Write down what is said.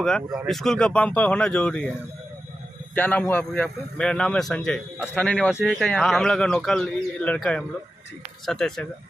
होगा, स्कूल का पंप होना जरूरी है। क्या नाम हुआ भैया आपका? मेरा नाम है संजय। स्थानीय निवासी है क्या यहाँ? हाँ, हम लोग का लोकल लड़का है, हम लोग। ठीक। 27 का।